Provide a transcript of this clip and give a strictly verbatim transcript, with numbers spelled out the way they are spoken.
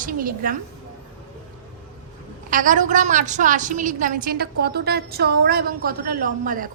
Milligram, এগারো গ্রাম আটশো আশি মিলিগ্রাম। এই চেনটা কতটা চওড়া এবং কতটা লম্বা দেখো।